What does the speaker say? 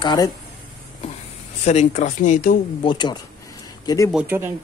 Karet sering kerasnya itu bocor. Jadi bocor yang